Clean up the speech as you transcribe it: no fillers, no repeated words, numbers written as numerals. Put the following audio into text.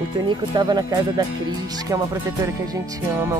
O Tonico estava na casa da Cris, que é uma protetora que a gente ama.